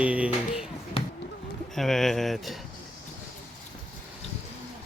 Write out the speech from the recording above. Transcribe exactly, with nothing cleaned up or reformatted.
Evet.